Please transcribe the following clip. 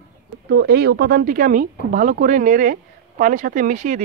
তো এই উপাদানটিকে আমি খুব ভালো করে নেড়ে পানির সাথে মিশিয়ে দিই।